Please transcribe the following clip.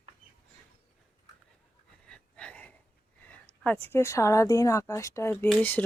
আজকে সারাদিন আকাশটায় বেশ।